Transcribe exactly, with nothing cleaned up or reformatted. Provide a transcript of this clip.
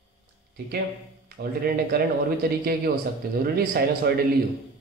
ठीक है, alternating current और भी तरीके के हो सकते हैं, ज़रूरी साइनोसॉइडली हो।